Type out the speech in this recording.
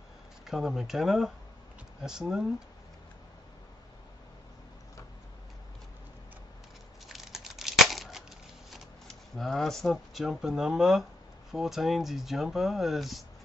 Conor McKenna, Essendon. Nah, it's not jumper number. 14's his jumper. There's